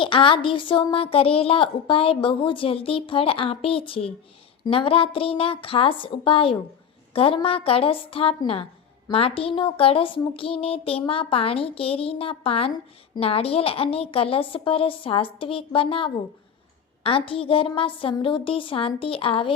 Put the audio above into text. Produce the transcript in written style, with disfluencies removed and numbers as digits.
આ દિવસોમાં કરેલા ઉપાય બહુ જલ્દી ફળ આપે છે. નવરાત્રિના ખાસ ઉપાયો. ઘરમાં કળશ સ્થાપના. માટીનો કળશ મૂકીને તેમાં પાણી, કેરીના પાન, નાળિયેર અને કલશ પર સ્વસ્તિક બનાવો. આથી ઘરમાં સમૃદ્ધિ, શાંતિ આવે.